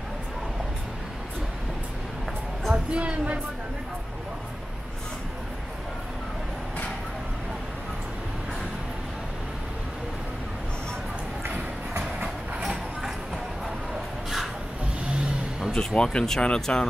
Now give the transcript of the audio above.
I'm just walking Chinatown